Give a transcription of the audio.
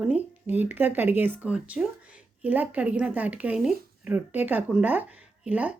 నీట్గా కడిగేసుకోవచ్చు. ఇలా కడిగిన తాటికాయని రొట్టె కాకుండా ఇలా.